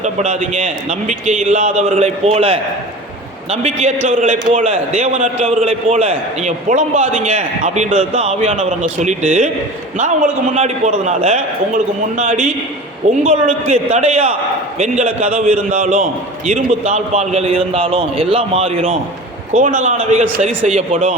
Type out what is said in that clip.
கஷ்டப்படாதீங்க. நம்பிக்கை இல்லாதவர்களைப் போல, நம்பிக்கையற்றவர்களைப் போல, தேவனற்றவர்களைப் போல நீங்கள் புலம்பாதீங்க அப்படின்றத தான் ஆவியானவர் அங்கே சொல்லிட்டு, நான் உங்களுக்கு முன்னாடி போகிறதுனால உங்களுக்கு முன்னாடி உங்களுக்கு தடையாக வெண்கல கதவு இருந்தாலும் இரும்பு தாழ்பால்கள் இருந்தாலும் எல்லாம் மாறிடும், கோணலானவைகள் சரி செய்யப்படும்.